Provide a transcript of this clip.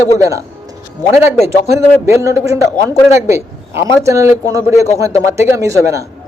ভুলবে না। মনে রাখবে, যখনই তুমি বেল নোটিফিকেশনটা অন করে রাখবে, আমার চ্যানেলে কোনো ভিডিও কখনোই তোমার থেকে মিস হবে না।